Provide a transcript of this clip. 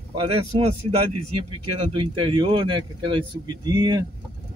Parece uma cidadezinha pequena do interior, né? Com aquela subidinha.